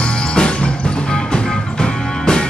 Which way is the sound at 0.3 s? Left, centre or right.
Left.